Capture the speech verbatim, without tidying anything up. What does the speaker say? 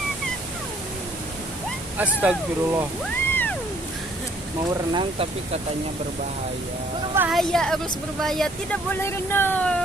Astagfirullah. Mau renang tapi katanya berbahaya. Berbahaya, harus berbahaya, tidak boleh renang.